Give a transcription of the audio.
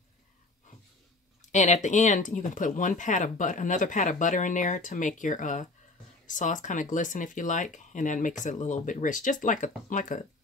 And at the end, you can put one pat of butter, another pat of butter in there to make your sauce kind of glisten if you like, and that makes it a little bit rich, just like a